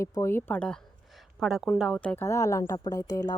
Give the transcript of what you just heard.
అయిపోయి పడకుండా అవుతాయి కదా, అలాంటప్పుడు అయితే ఇలా.